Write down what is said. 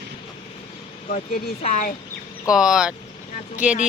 ก่อเจดีย์ทราย ก่อเจดี